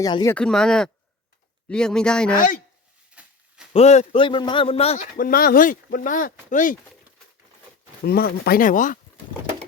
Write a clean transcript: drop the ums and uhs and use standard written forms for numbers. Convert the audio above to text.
อย่าเรียกขึ้นมานะ เรียกไม่ได้นะ เฮ้ยเฮ้ยมันมา มันมา มันมา เฮ้ย มันมา เฮ้ย มันมา มันไปไหนวะ?